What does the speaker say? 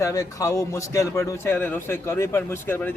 હવે ખાવું મુશ્કેલ પડ્યું છે અને રસોઈ કરવી પણ મુશ્કેલ પડી.